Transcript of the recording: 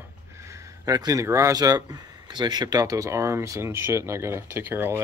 I gotta clean the garage up because I shipped out those arms and shit, and I gotta take care of all that.